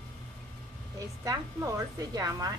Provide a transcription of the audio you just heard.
Esta flor se llama